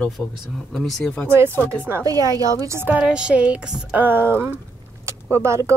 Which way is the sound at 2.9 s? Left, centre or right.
Centre.